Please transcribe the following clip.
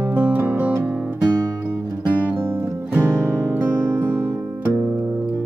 (no speech)